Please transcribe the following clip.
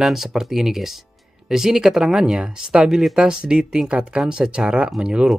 Seperti ini guys. Di sini keterangannya, stabilitas ditingkatkan secara menyeluruh.